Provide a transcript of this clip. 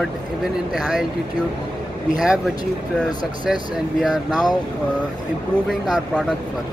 Even in the high altitude, we have achieved success and we are now improving our product further.